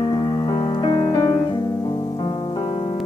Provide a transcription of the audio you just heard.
(no speech)